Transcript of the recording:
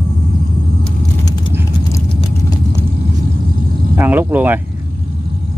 Ăn lúc luôn rồi.